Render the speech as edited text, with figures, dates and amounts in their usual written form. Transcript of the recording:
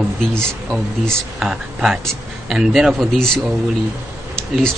Of this part, and therefore this will.